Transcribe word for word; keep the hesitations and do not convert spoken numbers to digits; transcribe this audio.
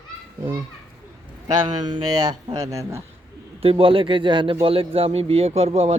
হুম। তামিম বিয়া করে না। তুই বলে কে যে হ্যাঁ, বলে যে আমি বিয়ে করব আমার।